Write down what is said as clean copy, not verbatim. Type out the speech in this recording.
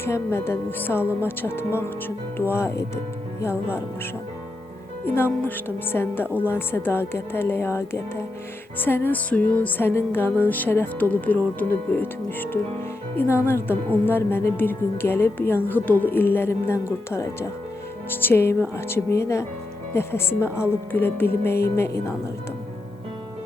Tükənmədən vüsalıma çatmaq üçün dua edib yalvarmışam. İnanmışdım səndə olan sədaqətə, ləyaqətə. Sənin suyun, sənin qanın şərəf dolu bir ordunu böyütmüşdü. İnanırdım onlar məni bir gün gəlib yanğı dolu illərimdən qurtaracaq. Çiçəyimi açıb yenə nəfəsimi alıb gülə bilməyimə inanırdım.